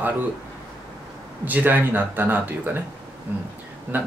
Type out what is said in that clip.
ある時代になったなというかね、